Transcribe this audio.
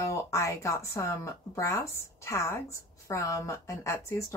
So I got some brass tags from an Etsy store.